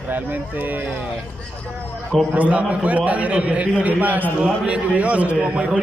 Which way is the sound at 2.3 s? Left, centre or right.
Right.